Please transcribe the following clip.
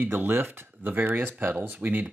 Need to lift the various pedals. We need to